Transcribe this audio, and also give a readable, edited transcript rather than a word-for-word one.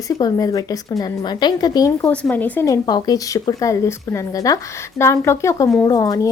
పొయ్యి మీద పెట్టేసుకున్నాను అనమాట. ఇంకా దీనికోసం అనేసి నేను పావు కేజీ చిక్కుడుకాయలు తీసుకున్నాను కదా, దాంట్లోకి ఒక 3 ఆనియన్స్.